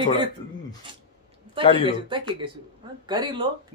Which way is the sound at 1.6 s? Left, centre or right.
Centre.